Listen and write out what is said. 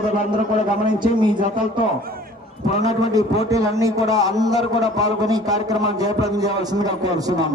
అందరూ కూడా గమనించి మీ జతలతో ఇప్పుడు ఉన్నటువంటి పోటీలన్నీ కూడా అందరూ కూడా పాల్గొని కార్యక్రమాన్ని జయప్రదం చేయవలసిందిగా కోరుతున్నాం.